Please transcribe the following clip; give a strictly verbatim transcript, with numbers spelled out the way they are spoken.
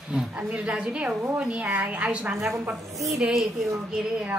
मेरो दाजुले हो नि आयुष भान्जाको पनि कति धेरै त्यो के अरे।